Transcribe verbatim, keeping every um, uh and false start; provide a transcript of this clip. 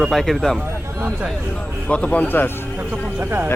পাইকারি দাম কত? পঞ্চাশ। একশো পঞ্চাশ।